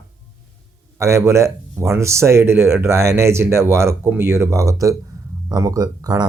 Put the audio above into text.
അതേപോലെ വൺ സൈഡിൽ ഡ്രൈനേജിന്റെ വർക്കും ഈ ഒരു ഭാഗത്ത് നമുക്ക് കാണാൻ.